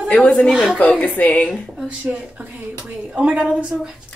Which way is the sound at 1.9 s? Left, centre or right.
Centre.